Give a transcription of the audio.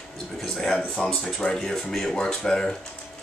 is because they have the thumbsticks right here. For me, it works better.